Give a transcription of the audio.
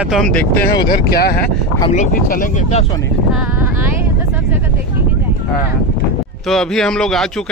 तो हम देखते हैं उधर क्या है, हम लोग भी चलेंगे क्या सोनी? हाँ, आए हैं तो सब जगह देखेंगे जाएंगे। हाँ, तो अभी हम लोग आ चुके।